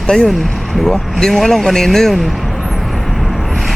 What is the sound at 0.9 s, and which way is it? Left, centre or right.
Speech, centre.